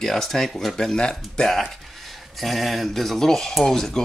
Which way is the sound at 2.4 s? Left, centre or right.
Centre.